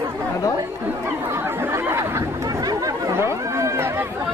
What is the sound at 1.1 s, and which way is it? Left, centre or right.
Chatter, right.